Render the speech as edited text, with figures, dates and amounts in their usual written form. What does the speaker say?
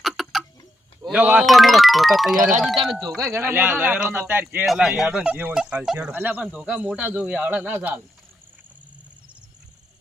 લ્યો, વાસ્તે હું તો ધોકા તૈયાર. જગાજી, તમે ધોકા ઘણા મોટા રાખો અલ્યા લહેરો છો. અત્યારે જે છે અલા હેડો ને જે હોય ચાલશે, હેડો. અલ્યા, પણ ધોકા મોટા જોવે, આવડા ના ચાલે.